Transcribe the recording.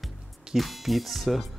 Que pizza.